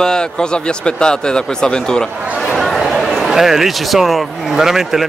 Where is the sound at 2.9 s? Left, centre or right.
Centre.